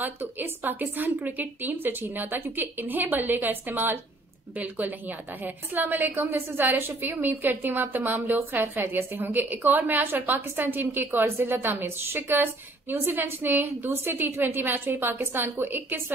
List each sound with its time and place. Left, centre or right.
0.0 s a woman's voice: right